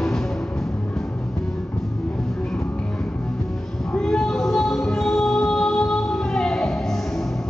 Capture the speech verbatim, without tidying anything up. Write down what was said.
Los dos nombres.